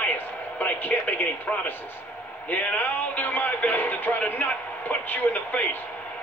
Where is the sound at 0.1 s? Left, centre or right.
Left.